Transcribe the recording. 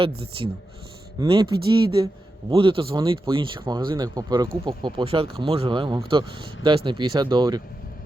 За ціну. Не підійде, будете дзвонити по інших магазинах, по перекупах, по площадках, може, вам хто дасть на 50 доларів.